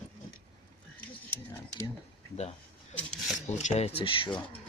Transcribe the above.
Один, да. Так получается, що.